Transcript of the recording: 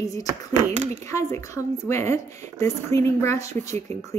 Easy to clean because it comes with this cleaning brush, which you can clean.